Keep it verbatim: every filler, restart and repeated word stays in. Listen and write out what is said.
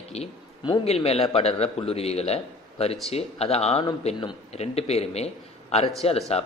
மூங்கில் மேலே படர்ற புல்லுருவிகளை பறித்து அதை ஆணும் பெண்ணும் ரெண்டு பேருமே அரைச்சி அதை சாப்பிடுவாங்க.